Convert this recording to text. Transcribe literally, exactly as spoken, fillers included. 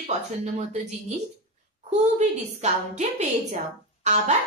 পছন্দ মতো জিনিস খুবই ডিসকাউন্টে পেয়ে যাও। আবার।